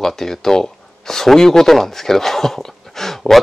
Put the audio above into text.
かっていうと、そういうことなんですけど。